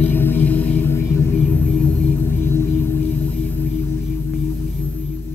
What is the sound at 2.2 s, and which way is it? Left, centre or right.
Music, left.